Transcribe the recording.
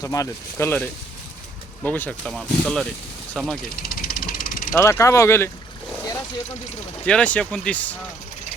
माल आहे, कलर आहे, बघू शकता माल, कलर आहे, चमक आहे. दादा, काय भाव गेले? 1329 रुपये. 1329.